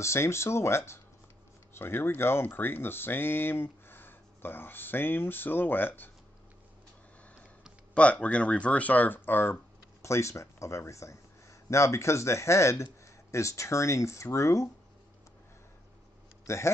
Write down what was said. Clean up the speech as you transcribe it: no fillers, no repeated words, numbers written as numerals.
The same silhouette. So here we go. I'm creating the same silhouette, but we're going to reverse our placement of everything. Now, because the head is turning through,